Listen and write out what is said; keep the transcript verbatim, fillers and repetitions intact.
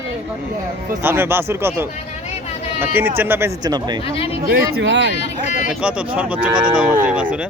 আপনার বাছুর কত না কিনিচ্ছেন না বেচছেন আপনি? বেচছি ভাই। আচ্ছা, কত সর্বোচ্চ কত দাম আছে এই বাছুরের?